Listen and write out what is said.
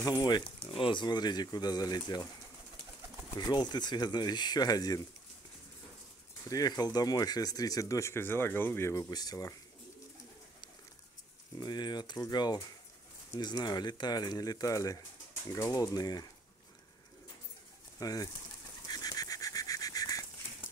Домой. Вот смотрите, куда залетел. Желтый цвет, еще один. Приехал домой, 6:30, дочка взяла, голубья выпустила. Но я ее отругал. Не знаю, летали, не летали. Голодные.